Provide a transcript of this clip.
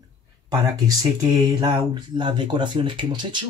para que seque las decoraciones que hemos hecho.